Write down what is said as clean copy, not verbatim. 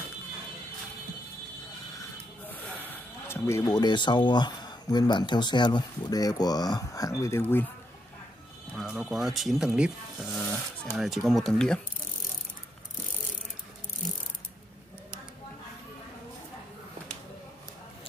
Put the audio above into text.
Trang bị bộ đề sau nguyên bản theo xe luôn, bộ đề của hãng VT Win. Và nó có 9 tầng líp, xe này chỉ có một tầng đĩa.